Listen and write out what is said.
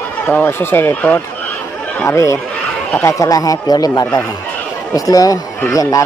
तो उसी से रिपोर्ट अभी पता चला है प्योरली मर्डर है। इसलिए ये।